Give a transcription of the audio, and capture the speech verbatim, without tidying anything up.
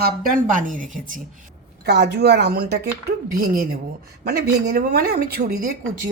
Half ডান বানিয়ে রেখেছি। কাজু আর আমনটাকে একটু ভেঙে নেব, মানে ভেঙে নেবো মানে আমি ছুরি দিয়ে কুচিয়ে।